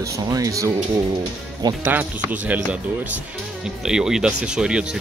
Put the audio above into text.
Contatos dos realizadores e da assessoria dos